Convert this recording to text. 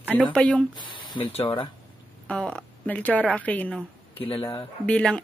Ano pa yung Melchora? Oh, Melchora Aquino. Kilala. Bilang